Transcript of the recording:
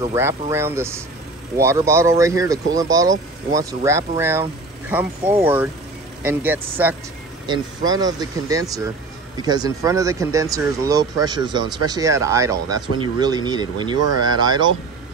To wrap around this water bottle right here, the coolant bottle. It wants to wrap around, come forward, and get sucked in front of the condenser, because in front of the condenser is a low pressure zone, especially at idle. That's when you really need it. When you are at idle,